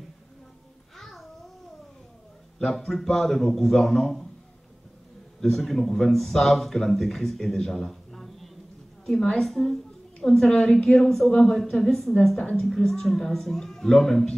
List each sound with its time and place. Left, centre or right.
0.9 s babbling: centre
2.6 s a woman's voice: centre
5.4 s a woman's voice: centre
11.7 s a woman's voice: centre